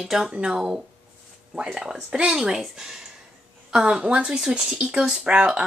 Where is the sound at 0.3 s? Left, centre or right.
Centre.